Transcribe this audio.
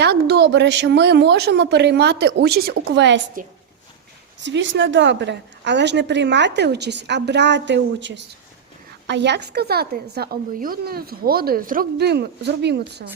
Як добре, що ми можемо приймати участь у квесті. Звісно, добре, але ж не приймати участь, а брати участь. А як сказати за обоюдною згодою зробімо це.